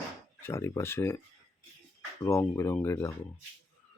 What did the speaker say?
চারিপাশে রং বেরঙের দেখো।